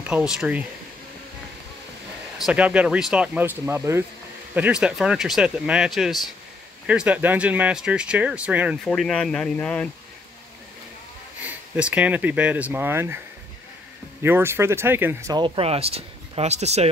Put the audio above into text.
Upholstery. It's like I've got to restock most of my booth. But here's that furniture set that matches. Here's that Dungeon Master's chair. It's $349.99. This canopy bed is mine. Yours for the taking. It's all priced. Priced to sell.